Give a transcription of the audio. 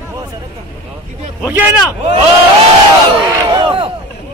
हो कि होइन?